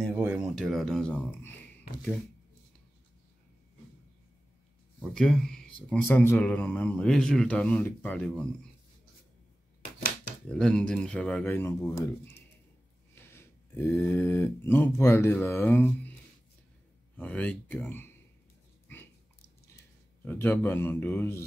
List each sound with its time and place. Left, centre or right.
0.1 s speech: centre
5.1 s speech: centre
9.8 s typewriter: left
10.5 s speech: centre
13.1 s speech: centre
17.2 s speech: centre
20.2 s a man's voice: centre